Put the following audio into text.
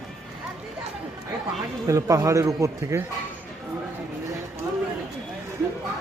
এগুলো পাহাড়ের উপর থেকে।